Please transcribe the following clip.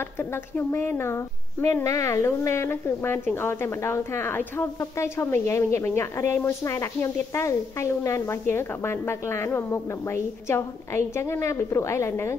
អត់គិតដល់ខ្ញុំមែនណមានណាលូណាហ្នឹងគឺបានចង្អុលតែម្ដងថាឲ្យឈប់ទៅឈប់និយាយមញិចមញាក់រាយមុនស្នេហ៍ដាក់ខ្ញុំទៀតទៅហើយលូណារបស់យើងក៏បានបើកឡានមកមុខដើម្បីចុះអីចឹងណាពីព្រោះអីឥឡូវហ្នឹង។